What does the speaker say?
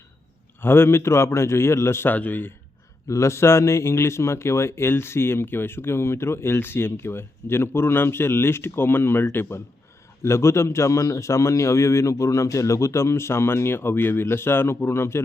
હવે મિત્રો, આપણે જોઈએ લસા જોઈએ. લસાને ઇંગ્લિશમાં કહેવાય એલસીએમ કહેવાય. શું કહેવાય મિત્રો? એલસીએમ કહેવાય, જેનું પૂરું નામ છે list common multiple. લઘુત્તમ સામાન્ય અવયવીનું પૂરું નામ છે લઘુત્તમ સામાન્ય અવયવી. લસાનું પૂરું નામ છે.